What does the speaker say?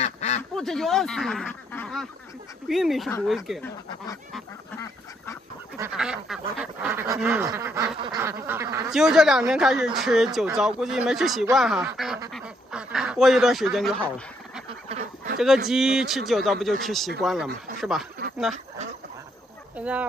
不吃就饿死你啊！玉米是不会给的。就这两天开始吃酒糟，估计没吃习惯哈，过一段时间就好了。这个鸡吃酒糟不就吃习惯了吗？是吧？那现在。